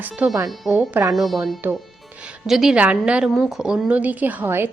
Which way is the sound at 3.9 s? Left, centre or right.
Right.